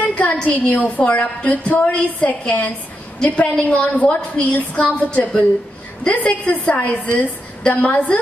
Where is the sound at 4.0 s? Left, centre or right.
Left.